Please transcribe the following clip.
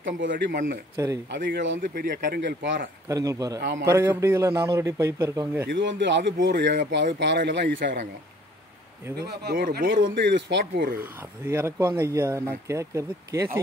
19 அடி மண். சரி. அதுகளை வந்து பெரிய கருங்கல் பாறை. கருங்கல் பாறை. ஆமாம். பிறகு எப்படி இதில் 400 அடி பைப் இறக்குவாங்க? இது வந்து அது போர், அது பாறையில தான் ஈஸியாக இறங்கும். போர் வந்து இது ஸ்பாட் போர். அது இறக்குவாங்க ஐயா. நான் கேட்கறது கேசி.